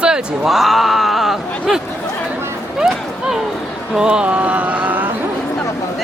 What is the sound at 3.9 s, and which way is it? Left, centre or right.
Speech, centre.